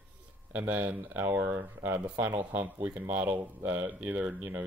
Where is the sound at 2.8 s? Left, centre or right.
Right.